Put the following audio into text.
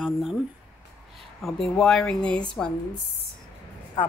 On them. I'll be wiring these ones up.